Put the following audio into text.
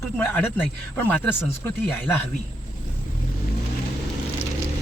संस्कृतमुळे अडत नाही, पण मात्र संस्कृती यायला हवी.